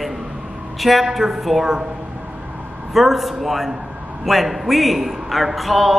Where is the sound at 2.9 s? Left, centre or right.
Centre.